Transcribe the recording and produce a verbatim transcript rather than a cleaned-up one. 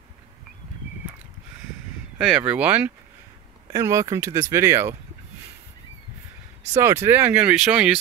Hey everyone, and welcome to this video. So today I'm gonna be showing you